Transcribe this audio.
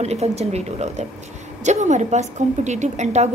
Effect generate हो रहा होता है। जब हमारे पास कॉम्पिटिटिव।